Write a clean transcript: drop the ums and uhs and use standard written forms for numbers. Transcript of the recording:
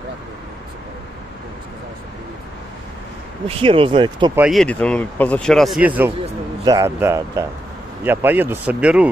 Ну, хер его знает, кто поедет, он позавчера съездил. Да. Я поеду, соберу.